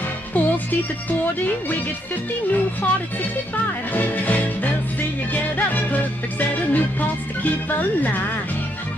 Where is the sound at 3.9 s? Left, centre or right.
Left.